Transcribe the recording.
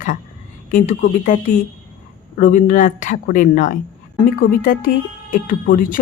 কিন্তু কবিতাটি রবীন্দ্রনাথ ঠাকুরের নয়। আমি কবিতাটির একটু পরিচয়।